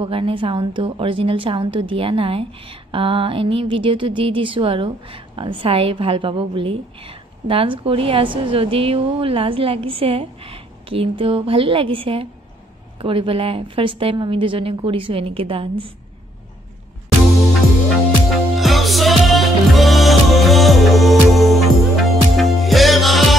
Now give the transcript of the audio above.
কাৰণে চাউণ্ডটো, অৰিজিনেল চাউণ্ডটো দিয়া নাই, এনেই ভিডিঅ'টো দি দিছোঁ আৰু চাই ভাল পাব বুলি। ডান্স কৰি আছোঁ যদিও লাজ লাগিছে, কিন্তু ভালেই লাগিছে কৰি পেলাই। ফাৰ্ষ্ট টাইম আমি দুজনে কৰিছোঁ এনেকৈ dance. I'm so cold.